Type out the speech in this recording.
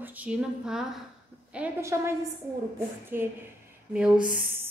Cortina pra deixar mais escuro, porque meus.